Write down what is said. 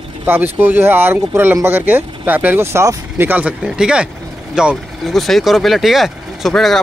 तो आप इसको जो है आर्म को पूरा लंबा करके पाइपलाइन को साफ निकाल सकते हैं, ठीक है। जाओ इसको सही करो पहले, ठीक है। सो फ्रेंड अगर